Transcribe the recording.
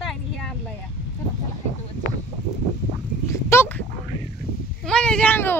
आणि हे आणलं या. चला चला, खायचं. तुक माझ्या अंगावर.